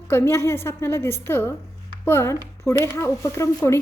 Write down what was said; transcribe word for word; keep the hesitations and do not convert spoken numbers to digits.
कमी आहे असं आपल्याला दिसतं, पण पुढे हा उपक्रम कोणी.